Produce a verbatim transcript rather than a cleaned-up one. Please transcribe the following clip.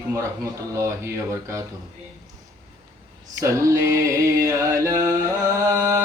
রহমতুল্লাহি বরকাতুহ। সাল্লি আলা।